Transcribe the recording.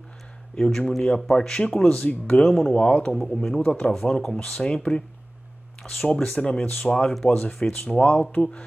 Eu diminuí a partículas e grama no alto, o menu está travando como sempre. Sombra extremamente suave, pós-efeitos no alto.